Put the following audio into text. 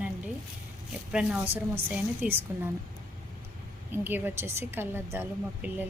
అండి, ఎప్పుడైనా అవసరం వస్తాయని తీసుకున్నాను. ఇంక ఇవి వచ్చేసి కళ్ళద్దాలు మా పిల్లలు.